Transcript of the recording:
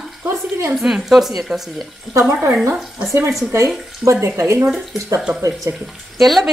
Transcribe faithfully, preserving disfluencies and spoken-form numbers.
ತೋರಿಸಿದೀವಿ ಅನ್ಸುತ್ತೆ. ತೋರಿಸಿದೆ ತೋರಿಸಿದೆ. ಟೊಮೊಟೊ ಹಣ್ಣು, ಹಸಿಮೆಣಸಿನ್ಕಾಯಿ, ಬದನೆಕಾಯಿ. ಇಲ್ಲಿ ನೋಡ್ರಿ, ಇಷ್ಟು ದಪ್ಪ ದಪ್ಪ ಹೆಚ್ಚಾಕಿ. ಎಲ್ಲ.